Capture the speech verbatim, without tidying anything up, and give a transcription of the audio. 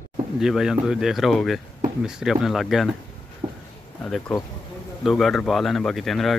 जी भाईजान, तुम देख रहे होगे मिस्त्री अपने लग गए ने। देखो, दो गार्डर पा लेने, बाकी तीन रह।